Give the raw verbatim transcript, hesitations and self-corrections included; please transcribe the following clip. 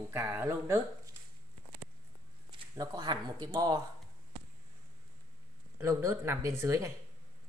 Cả lông đớt, nó có hẳn một cái bo lông đớt nằm bên dưới này.